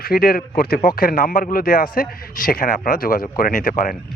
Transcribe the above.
ফিডের কর্তৃপক্ষের নাম্বারগুলো দেওয়া আছে, সেখানে আপনারা যোগাযোগ করে নিতে পারেন।